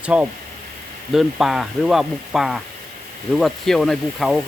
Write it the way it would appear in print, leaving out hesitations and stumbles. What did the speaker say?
ชอบ เดินป่าหรือว่าบุกป่า หรือว่าเที่ยวในภูเขา